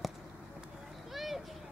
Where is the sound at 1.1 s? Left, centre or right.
Centre.